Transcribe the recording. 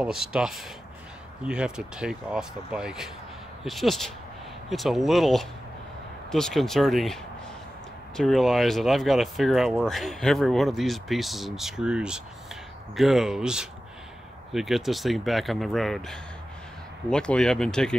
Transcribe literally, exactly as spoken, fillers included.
All the stuff you have to take off the bike. It's just, it's a little disconcerting to realize that I've got to figure out where every one of these pieces and screws goes to get this thing back on the road. Luckily, I've been taking